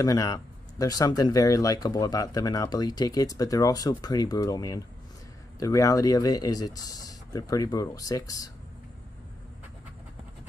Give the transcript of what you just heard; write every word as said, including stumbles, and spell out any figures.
The Monop. There's something very likable about the Monopoly tickets, but they're also pretty brutal, man. The reality of it is it's they're pretty brutal. Six.